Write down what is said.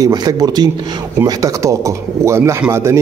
محتاج بروتين ومحتاج طاقة واملاح معدنية.